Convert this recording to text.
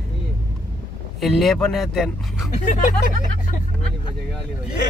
Iya. Ele pa natin.